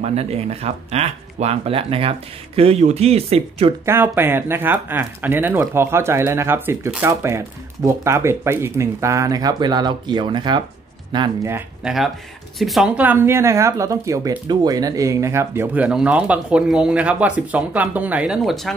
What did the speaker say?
มันนั่นเองนะครับอ่ะวางไปแล้วนะครับ คืออยู่ที่ 10.98 นะครับอ่ะอันนี้นะหนวดพอเข้าใจแล้วนะครับ 10.98 บวกตาเบ็ดไปอีก 1 ตานะครับ เวลาเราเกี่ยวนะครับ นั่นไงนะครับ 12 กรัมเนี่ยนะครับ เราต้องเกี่ยวเบ็ดด้วยนั่นเองนะครับ เดี๋ยวเผื่อน้องๆ บางคนงงนะครับว่า 12 กรัมตรงไหนนะหนวดช่าง